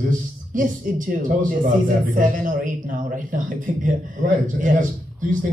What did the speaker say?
Yes, it do. There's Tell us about that. season 7 or 8 now, right now, I think. Yeah. Right, and that's these things.